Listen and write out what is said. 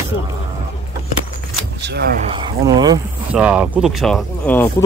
자, 오늘, 자, 구독자.